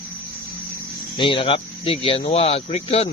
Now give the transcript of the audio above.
นี่นะครับ ที่เขียนว่า Crickle.